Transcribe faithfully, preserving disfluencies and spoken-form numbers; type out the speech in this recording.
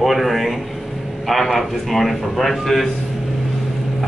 Ordering IHOP this morning for breakfast.